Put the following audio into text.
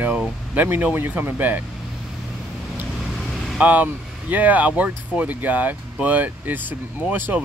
Let me know when you're coming back. Yeah, I worked for the guy, but it's more so of